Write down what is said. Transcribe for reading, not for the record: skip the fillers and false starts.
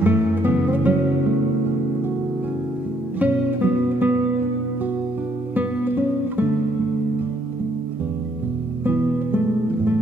(no speech)